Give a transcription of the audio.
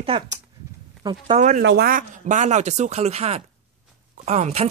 แต่ น้องต้นเราว่าบ้านเราจะสู้คฤหาสน์ ท่าน